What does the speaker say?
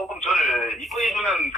조금 저를 이뻐해주는.